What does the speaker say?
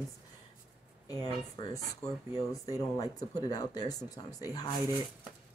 And for Scorpios, they don't like to put it out there. Sometimes they hide it.